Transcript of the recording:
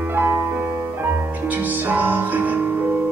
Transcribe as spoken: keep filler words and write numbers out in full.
Et tu serais.